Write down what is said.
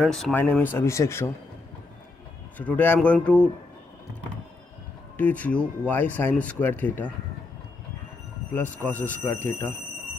Friends, my name is Abhishek Shaw. So today I am going to teach you why sin square theta plus cos square theta.